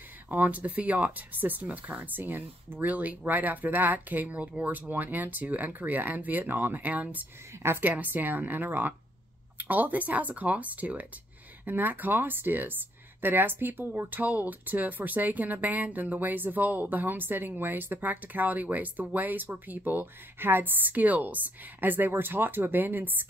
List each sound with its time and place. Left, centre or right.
0.3 s speech: right